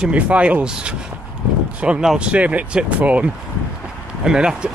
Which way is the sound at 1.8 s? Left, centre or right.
Centre.